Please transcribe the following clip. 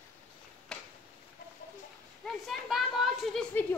Then send Baba to this video.